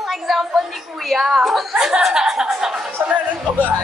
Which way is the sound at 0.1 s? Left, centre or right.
Centre.